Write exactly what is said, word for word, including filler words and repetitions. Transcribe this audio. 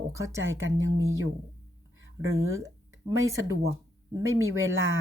เข้าใจกันยังมีอยู่ หรือไม่สะดวกไม่มีเวลา